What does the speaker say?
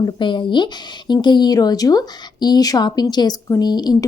ఉండిపోయాయి. ఇంకా ఈరోజు ఈ షాపింగ్ చేసుకుని ఇంటికి.